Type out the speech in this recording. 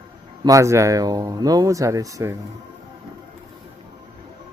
맞아요. 너무 잘했어요.